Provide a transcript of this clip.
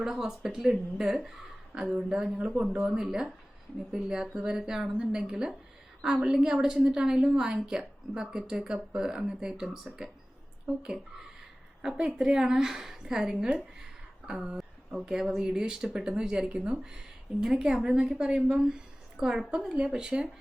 ഇവിടെ ഹോസ്പിറ്റലുണ്ട്, അതുകൊണ്ട് ഞങ്ങൾ കൊണ്ടുപോകുന്നില്ല. ഇനിയിപ്പോൾ ഇല്ലാത്തവരൊക്കെ ആണെന്നുണ്ടെങ്കിൽ അല്ലെങ്കിൽ അവിടെ ചെന്നിട്ടാണെങ്കിലും വാങ്ങിക്കാം, ബക്കറ്റ്, കപ്പ്, അങ്ങനത്തെ ഐറ്റംസൊക്കെ. ഓക്കെ, അപ്പോൾ ഇത്രയാണ് കാര്യങ്ങൾ. ഓക്കെ, അപ്പോൾ വീഡിയോ ഇഷ്ടപ്പെട്ടെന്ന് വിചാരിക്കുന്നു. ഇങ്ങനെ ക്യാമറ നോക്കി പറയുമ്പം കുഴപ്പമൊന്നുമില്ല, പക്ഷേ.